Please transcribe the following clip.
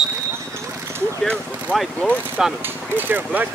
Who have white gloves, tunnel. Who have black,